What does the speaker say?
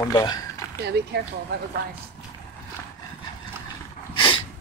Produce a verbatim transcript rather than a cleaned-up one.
By. Yeah, be careful. That was ice.